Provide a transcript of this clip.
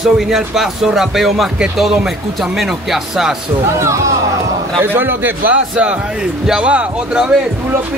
Vine al paso, rapeo más que todo, me escuchan menos que a Sazo. Eso es lo que pasa. Ya va, otra vez, tú lo